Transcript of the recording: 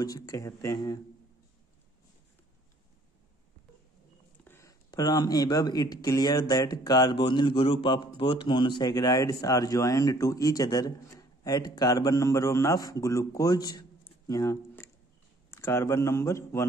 कहते हैं। From above it clear that carbonyl group of both monosaccharides are joined to each other at carbon number 1 of glucose. यहाँ carbon number 1।